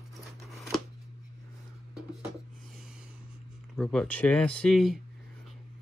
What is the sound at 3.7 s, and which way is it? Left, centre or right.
Speech, centre.